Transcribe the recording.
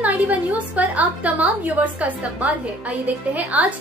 91 news पर आप तमाम व्यूअर्स का इस्तकबाल है। आइए देखते हैं आज।